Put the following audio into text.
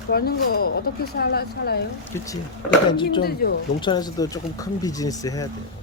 버는 거 어떻게 살아요? 그치. 그러니까 이제 좀 힘들죠. 농촌에서도 조금 큰 비즈니스 해야 돼요.